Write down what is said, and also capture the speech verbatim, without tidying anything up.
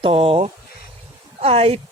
To ay.